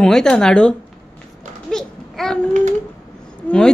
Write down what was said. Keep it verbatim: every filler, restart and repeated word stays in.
वयता नाडू?